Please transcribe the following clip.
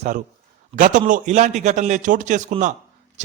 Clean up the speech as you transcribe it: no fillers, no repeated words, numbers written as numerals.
గతంలో ఇలాంటి ఘటనలే చోటు చేసుకున్న.